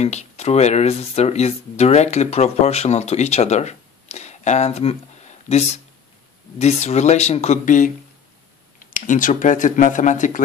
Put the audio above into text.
Through a resistor is directly proportional to each other, and this relation could be interpreted mathematically.